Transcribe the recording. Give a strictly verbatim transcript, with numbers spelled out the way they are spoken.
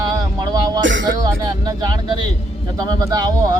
મળવા આવવાનું થયું અને એમને જાણ કરી કે તમે બધા આવો.